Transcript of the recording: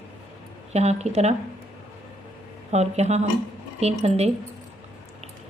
यहाँ की तरह, और यहाँ हम 3 फंदे।